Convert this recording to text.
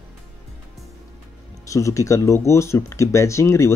Suzuki का लोगो, Swift की badging, reverse.